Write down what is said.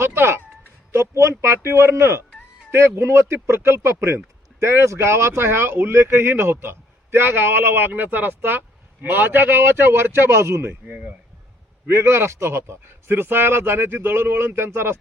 होता तपोवन पाटीवरनं ते गुणवती प्रकल्पापर्यंत. त्यावेळेस गावाचा ह्या उल्लेखही नव्हता. त्या गावाला वागण्याचा रस्ता माझ्या गावाच्या वरच्या बाजूने वेगळा रस्ता होता. सिरसायाला जाण्याची दळणवळण त्यांचा रस्ता.